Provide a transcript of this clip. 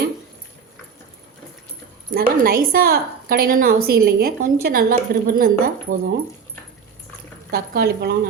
நல்லா நைஸாக கடையணும்னு அவசியம் இல்லைங்க. கொஞ்சம் நல்லா பிறுபிறுன்னு இருந்தால் போதும். தக்காளி பழம்.